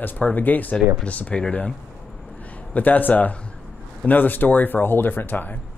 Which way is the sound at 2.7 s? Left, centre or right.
Left.